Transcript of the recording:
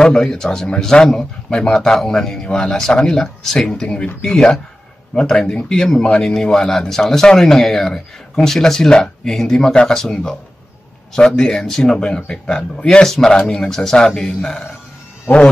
Loloy at saka si Marzano, may mga taong naniniwala sa kanila. Same thing with Pia, no, trending Pia, may mga naniniwala din sa kanila. So ano yung nangyayari? Kung sila-sila, eh, hindi magkakasundo. So at the end, sino ba yung apektado? Yes, maraming nagsasabi na oo,